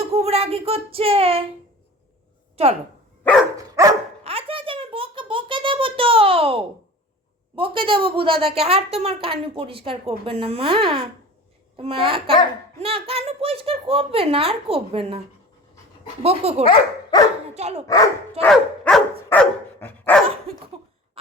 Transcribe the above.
খুব রাগি করছে। চলো। আচ্ছা আচ্ছা, আমি বকে বকে দেবো তো, বকে দেবো বুদাদাকে। আর তোমার কানু পরিষ্কার করবে না মা, তোমার কানু না, কানু পরিষ্কার করবে না, আর করবে না, বকে করবে। চলো চলো।